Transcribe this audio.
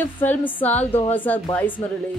Film साल 2022 में release.